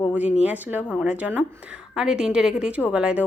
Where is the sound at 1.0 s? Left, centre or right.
Right.